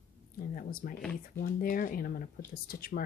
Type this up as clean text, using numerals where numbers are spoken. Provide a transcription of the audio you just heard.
And that was my eighth one there, and I'm going to put the stitch mark.